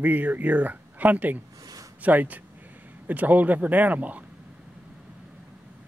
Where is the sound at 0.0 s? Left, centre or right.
Right.